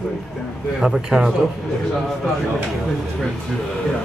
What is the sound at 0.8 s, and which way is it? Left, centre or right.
Speech, centre.